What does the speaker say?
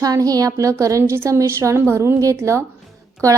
छान हे आपलं करंजीचं मिश्रण भरून घेतलं.